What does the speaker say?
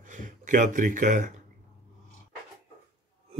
क्या तरीका ऐ।